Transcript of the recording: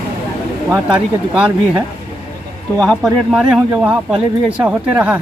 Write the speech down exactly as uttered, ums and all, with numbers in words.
वहाँ तारी के दुकान भी है, तो वहाँ पर रेड मारे होंगे, वहाँ पहले भी ऐसा होते रहा है।